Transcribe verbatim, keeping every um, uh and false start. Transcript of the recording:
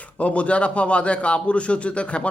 ও মুজাফফরাবাদে কাপুরুষোচিত ক্ষেপণাস্ত্র।